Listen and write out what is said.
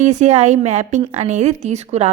PCI mapping అనేది తీసుకురా.